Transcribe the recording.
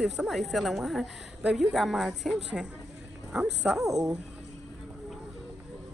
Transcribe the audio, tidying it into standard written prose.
If somebody's selling wine, baby, you got my attention. I'm sold.